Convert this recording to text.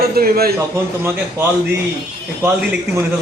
তুমি ভাই। তখন তোমাকে কল দিই, কল দিয়ে লিখতে মনে।